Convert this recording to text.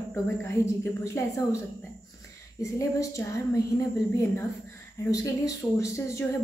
अक्टूबर का ही जीके पूछ ले, ऐसा हो सकता है। इसलिए बस 4 महीने will be enough. And उसके लिए सोर्सेज जो है।